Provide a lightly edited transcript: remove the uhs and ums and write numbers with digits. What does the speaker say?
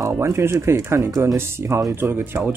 完全是可以看你个人的喜好去做一个调整。